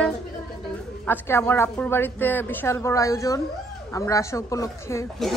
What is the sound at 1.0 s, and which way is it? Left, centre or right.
A woman's voice, centre.